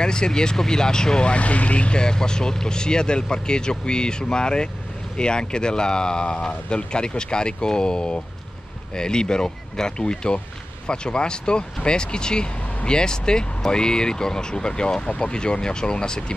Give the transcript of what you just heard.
Magari se riesco vi lascio anche il link qua sotto, sia del parcheggio qui sul mare e anche del carico e scarico libero, gratuito. Faccio Vasto, Peschici, Vieste, poi ritorno su perché ho pochi giorni, ho solo una settimana.